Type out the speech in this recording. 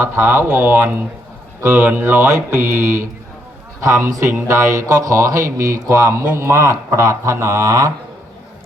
ถาวร เกิน100 ปี ทำสิ่งใดก็ขอให้มีความมุ่งมา่ปรารถนา